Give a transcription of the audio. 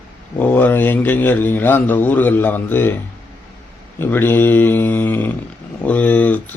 ஒவ்வொரு எங்கெங்கே இருக்கீங்களோ அந்த ஊர்களில் வந்து இப்படி ஒரு.